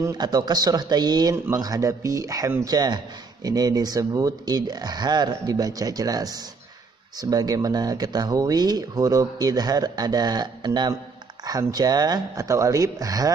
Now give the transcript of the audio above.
Atau kasrah tain menghadapi hamzah. Ini disebut idhar, dibaca jelas. Sebagaimana ketahui huruf idhar ada 6 hamzah atau alif, ha,